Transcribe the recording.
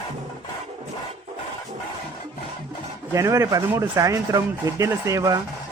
జనవరి 13 సాయంత్రం రెడ్డిల సేవ.